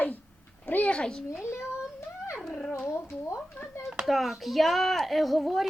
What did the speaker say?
Прыгай. Мільйонер. Ого, мене Так, я говорю.